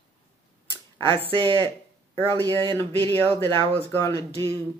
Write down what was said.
I said earlier in the video that I was going to do